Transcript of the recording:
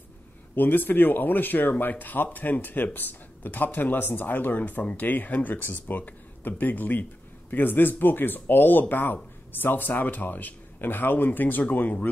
Well, in this video, I want to share my top 10 tips, the top 10 lessons I learned from Gay Hendricks' book, The Big Leap, because this book is all about self-sabotage and how when things are going